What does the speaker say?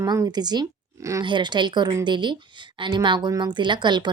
मग मी तिची हेअरस्टाईल करून दिली आणि मागून मग तिला कल्पना.